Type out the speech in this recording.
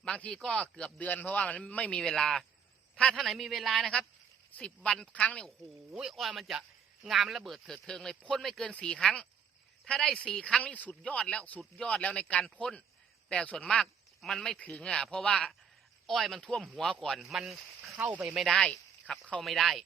บางทีก็เกือบเดือนเพราะว่ามันไม่มีเวลา ถ้าท่านไหนมีเวลานะครับ10 วันครั้งเนี่ยโอ้โหอ้อยมันจะงามระเบิดเถิดเทิงเลยพ่นไม่เกิน4 ครั้ง ถ้าได้4 ครั้งนี่สุดยอดแล้วสุดยอดแล้วในการพ่น แต่ส่วนมากมันไม่ถึงอ่ะ เพราะว่า อ้อยมันท่วมหัวก่อน มันเข้าไปไม่ได้ครับเข้าไม่ได้